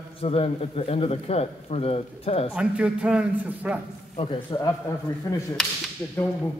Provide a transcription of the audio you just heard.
So then at the end of the cut for the test. Until turns flat. Okay, so after we finish it, don't move.